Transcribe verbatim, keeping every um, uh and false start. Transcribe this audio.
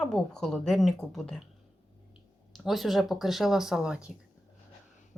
Або в холодильнику буде. Ось уже покришила салатик.